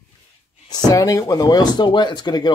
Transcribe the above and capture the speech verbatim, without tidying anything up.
Sanding it when the oil's still wet, it's gonna get